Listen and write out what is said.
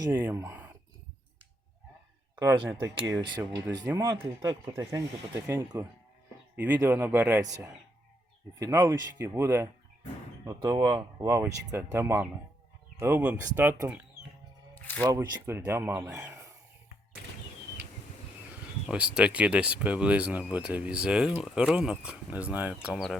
Кожен такий ось я буду знімати. І так потихеньку, потихеньку і відео набереться. І фіналочки буде готова лавочка для мами. Робимо з татом лавочку для мами. Ось такий десь приблизно буде візерунок. Не знаю, камера.